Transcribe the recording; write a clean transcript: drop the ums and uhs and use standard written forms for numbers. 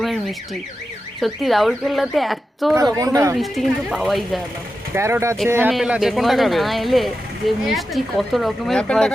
মিষ্টি। সত্যি রাউরকেল্লাতে এত রকমের মিষ্টি কিন্তু পাওয়াই যায় না। ক্যারট আছে, এখানে অ্যাপেল আছে, কোনটা খাবে? বেঙ্গলে না এলে যে মিষ্টি কত রকমের হয়।